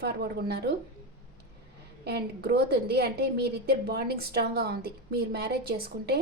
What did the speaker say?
ఫార్వర్డ్గా ఉన్నారు and growth ఉంది. అంటే మీరిద్దరు బాండింగ్ స్ట్రాంగ్గా ఉంది. మీరు మ్యారేజ్ చేసుకుంటే.